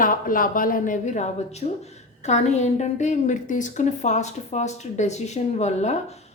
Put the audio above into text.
లాభాలు అనేవి రావచ్చు. కానీ ఏంటంటే మీరు తీసుకునే fast fast decision వల్ల.